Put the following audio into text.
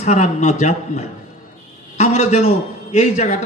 ছাড়া নাজাত নাই। আমরা যেন এই জায়গাটা।